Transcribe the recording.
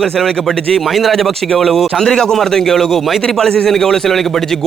செலவழிக்கப்பட்டுச்சு, மஹிந்த ராஜபக்சேக்கு எவ்வளவு, சந்திரிகா குமாரதுங்க எவ்வளவு, மைத்திரிபால சிறிசேனக்கு எவ்வளவு செலவழிக்கப்பட்டுச்சு,